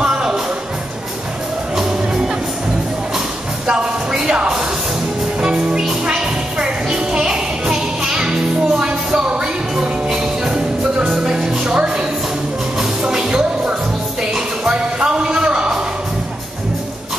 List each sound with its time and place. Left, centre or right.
0.0 s music: centre
3.6 s music: centre